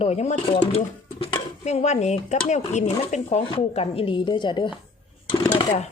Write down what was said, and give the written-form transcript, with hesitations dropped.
โดยยังมาตอมอยู่ แมงวันนี่กับแนวกินนี่มันเป็นของคู่กันอีหลีเด้อจ้ะเด้อ มาจ้ะ